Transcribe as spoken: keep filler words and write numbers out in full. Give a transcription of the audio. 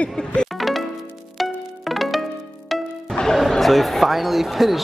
So we finally finished.